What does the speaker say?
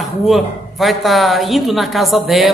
Rua, vai estar indo na casa dela.